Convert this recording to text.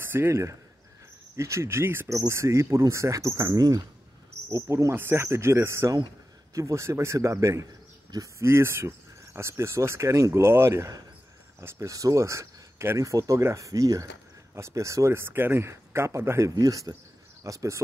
Aconselha e te diz para você ir por um certo caminho ou por uma certa direção que você vai se dar bem? Difícil. As pessoas querem glória, as pessoas querem fotografia, as pessoas querem capa da revista, as pessoas